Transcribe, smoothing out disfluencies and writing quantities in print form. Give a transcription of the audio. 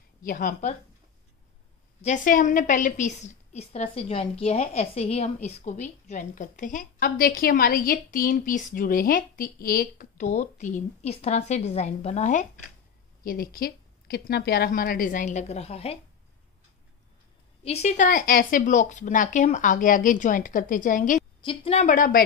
यहाँ पर जैसे हमने पहले पीस इस तरह से ज्वाइन किया है, ऐसे ही हम इसको भी ज्वाइन करते हैं। अब देखिए हमारे ये 3 पीस जुड़े हैं, 1 2 3, इस तरह से डिज़ाइन बना है। ये देखिए कितना प्यारा हमारा डिज़ाइन लग रहा है। इसी तरह ऐसे ब्लॉक्स बना के हम आगे आगे ज्वाइंट करते जाएंगे। जितना बड़ा बेड।